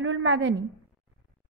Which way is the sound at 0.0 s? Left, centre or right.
Right.